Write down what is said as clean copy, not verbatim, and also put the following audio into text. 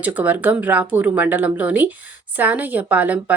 నియోజకవర్గం రాపూరు మండలంలోని శానయ్యపాలెం